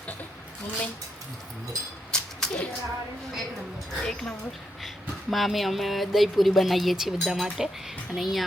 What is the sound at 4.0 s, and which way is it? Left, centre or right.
Speech, centre.